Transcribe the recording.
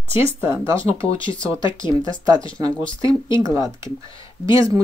Тесто должно получиться вот таким, достаточно густым и гладким, без